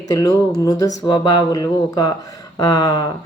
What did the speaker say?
మృదు స్వభావులు, ఒక.